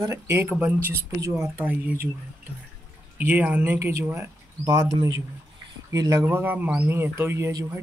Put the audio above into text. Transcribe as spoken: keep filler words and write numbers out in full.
अगर एक बंच इस पे जो आता है, ये जो होता है, ये आने के जो है बाद में जो है ये लगभग आप मानिए तो ये जो है।